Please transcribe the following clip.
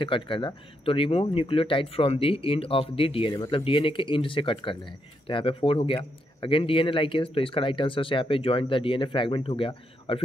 Cut करना, तो remove nucleotide from the end of the DNA, मतलब डीएनए के एंड से कट करना है, तो यहाँ पे 4 हो गया। Again DNA ligase, तो इसका राइट आंसर से यहाँ पे joint the DNA fragment हो गया। और फिर।